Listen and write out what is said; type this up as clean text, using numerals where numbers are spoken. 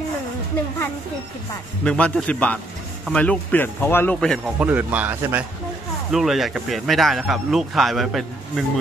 1,070 บาท 1,070 บาททำไมลูกเปลี่ยนเพราะว่าลูกไปเห็นของคนอื่นมาใช่ไหม ไม่ใช่ ลูกเลยอยากจะเปลี่ยนไม่ได้นะครับ ลูกถ่ายไว้เป็น